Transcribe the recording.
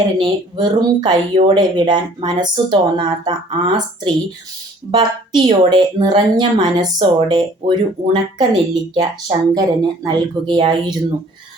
ശങ്കരനെ വെറും കൈയോടെ വിടാൻ മനസ്സു തോന്നാത്ത ആ സ്ത്രീ ഭക്തിയോടെ നിറഞ്ഞ മനസ്സോടെ ഒരു ഉണക്ക നെല്ലിക്ക ശങ്കരന് നൽകുകയായിരുന്നു.